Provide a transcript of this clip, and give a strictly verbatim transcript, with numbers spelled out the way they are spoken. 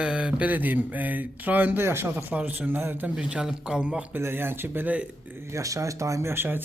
E, belə deyim, e, rayonda yaşadıkları üçün hərdən bir gəlib qalmaq belə, yəni ki, belə yaşayış, daimi yaşayış.